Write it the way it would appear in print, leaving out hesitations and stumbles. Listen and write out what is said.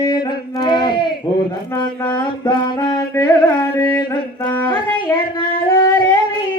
நன்னா ஓ நன்னா நாம் தானே தானே நன்னா. அதையர் நாளொரு.